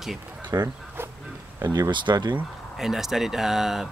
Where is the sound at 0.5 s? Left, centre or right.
Right.